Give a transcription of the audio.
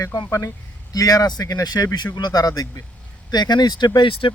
Company clear আছে কিনা, সেই বিষয়গুলো তারা দেখবে। তো এখানে step by step.